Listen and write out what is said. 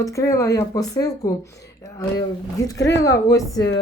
Відкрила я посилку, відкрила ось.